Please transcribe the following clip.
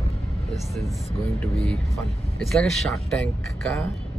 This is going to be fun. It's like a Shark Tank ka.